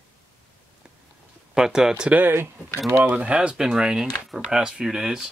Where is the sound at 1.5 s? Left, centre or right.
Centre.